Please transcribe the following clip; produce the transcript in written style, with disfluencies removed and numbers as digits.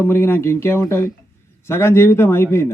మునిగినాక ఇంకేముంటుంది? సగం జీవితం అయిపోయింది.